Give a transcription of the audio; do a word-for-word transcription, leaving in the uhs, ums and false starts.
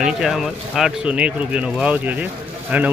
છે. આ માલ આઠસો ને એક રૂપિયાનો ભાવ થયો છે. અને.